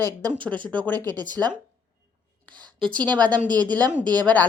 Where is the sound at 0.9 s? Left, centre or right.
Right.